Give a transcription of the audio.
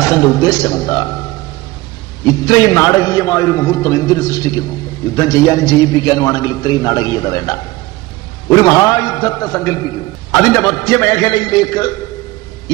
വ്യാസന്റെ ഉദ്ദേശം എന്താണ്? ഇത്രയും നാടകീയമായൊരു മുഹൂർത്തം എന്തിനു സൃഷ്ടിക്കുന്നു? യുദ്ധം ചെയ്യാനും ചെയ്യിപ്പിക്കാനുമാണെങ്കിൽ ഇത്രയും നാടകീയത വേണ്ട. ഒരു മഹായുദ്ധത്തെ സങ്കല്പിക്കൂ. അതിന്റെ മധ്യമേഖലയിലേക്ക്.